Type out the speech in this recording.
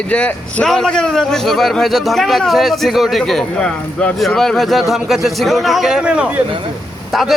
যে supervisor ধমকাচ্ছে সিকিউরিটিকে, supervisor ধমকাচ্ছে সিকিউরিটিকে। তাদের।